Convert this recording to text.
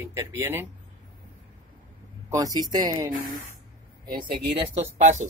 Intervienen. Consiste en seguir estos pasos.